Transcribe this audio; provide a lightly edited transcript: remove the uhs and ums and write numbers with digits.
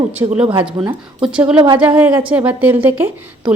উচ্ছেগুলো ভাজবো না। উচ্ছেগুলো ভাজা হয়ে গেছে, এবার তেল থেকে তুলে।